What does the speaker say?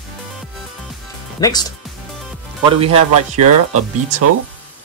Next, what do we have right here? A beetle.